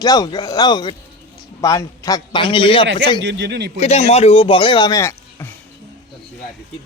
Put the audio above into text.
เล่าปานคักปังอีหลีแล้ว ยืนอยู่นี่ คือจังหมอดูบอกเลยว่าแม่ สิว่าสิคิด